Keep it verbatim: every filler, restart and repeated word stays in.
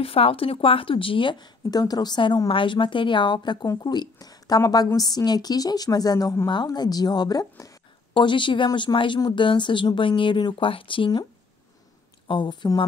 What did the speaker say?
Falta no quarto dia, então trouxeram mais material para concluir. Tá uma baguncinha aqui, gente, mas é normal, né, de obra. Hoje tivemos mais mudanças no banheiro e no quartinho. Ó, vou filmar.